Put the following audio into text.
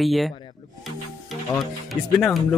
है। और इस पे ना हम लोग।